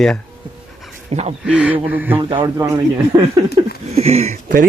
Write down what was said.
அப்படி போட்டு நம்மளை சாவடிச்சிருவாங்க நினைக்கிறேன். பெரிய.